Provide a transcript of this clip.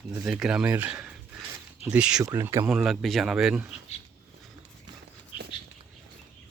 আপনাদের গ্রামের দৃশ্যগুলো কেমন লাগবে জানাবেন।